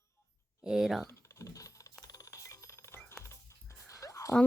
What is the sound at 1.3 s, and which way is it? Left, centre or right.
Typing, left.